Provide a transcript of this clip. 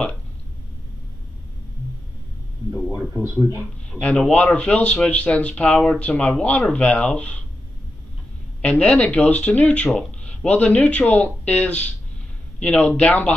The water fill switch. And the water fill switch sends power to my water valve, and then it goes to neutral. Well, the neutral is, you know, down behind.